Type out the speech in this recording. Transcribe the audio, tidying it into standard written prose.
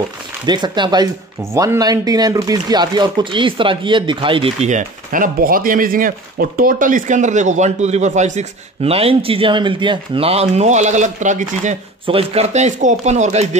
देख सकते हैं आप गाइस 199 रुपीज की आती है और कुछ इस तरह की ये दिखाई देती है, है ना, बहुत ही अमेजिंग है। और टोटल इसके अंदर देखो 1 2 3 4 5 6 9 चीजें हमें मिलती हैं, 9 अलग अलग तरह की चीजें। सो गाइस करते हैं इसको ओपन और गाइस।